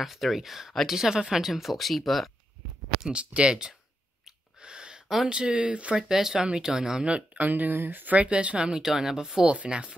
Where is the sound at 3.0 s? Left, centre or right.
Right.